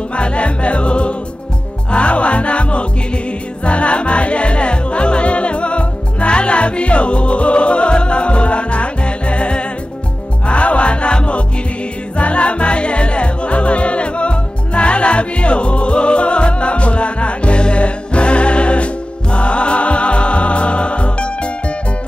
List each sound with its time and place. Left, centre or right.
0.1 s music: left